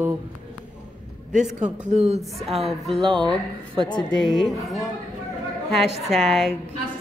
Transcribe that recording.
This concludes our vlog for today. Hashtag.